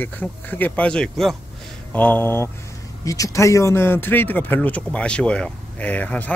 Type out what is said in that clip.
크게 빠져 있고요. 이축 타이어는 트레이드가 별로 조금 아쉬워요. 예, 한